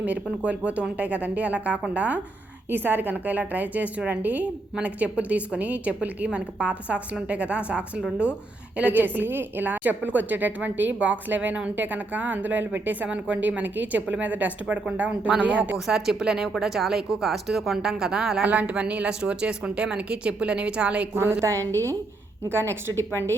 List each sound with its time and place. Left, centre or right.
0.0 s a woman's voice: centre
15.9 s a woman's voice: centre
18.4 s a woman's voice: centre
21.2 s a woman's voice: right
23.1 s a woman's voice: left